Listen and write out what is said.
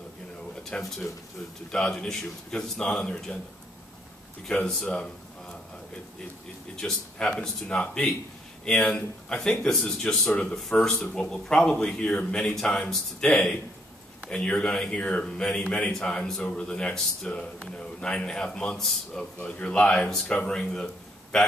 attempt to dodge an issue. It's because it's not on their agenda. Because it just happens to not be. And I think this is just sort of the first of what we'll probably hear many times today, and you're going to hear many, many times over the next 9.5 months of your lives covering the